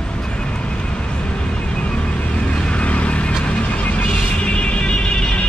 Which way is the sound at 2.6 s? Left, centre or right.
Left.